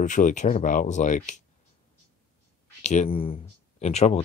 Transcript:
Truly cared about was like getting in trouble.